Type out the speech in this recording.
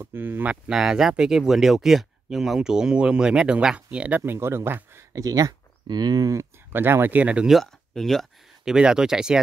Mặt là giáp với cái vườn điều kia, nhưng mà ông chủ mua 10 mét đường vào, nghĩa đất mình có đường vào anh chị nhá. Còn ra ngoài kia là đường nhựa, đường nhựa. Thì bây giờ tôi chạy xe.